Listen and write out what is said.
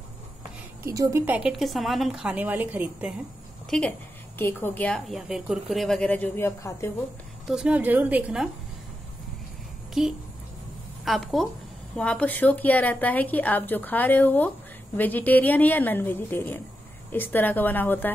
कि जो भी पैकेट के सामान हम खाने वाले खरीदते हैं, ठीक है, केक हो गया या फिर कुरकुरे वगैरह जो भी आप खाते हो, तो उसमें आप जरूर देखना कि आपको वहां पर शो किया रहता है कि आप जो खा रहे हो वो वेजिटेरियन है या नॉन वेजिटेरियन, इस तरह का बना होता है।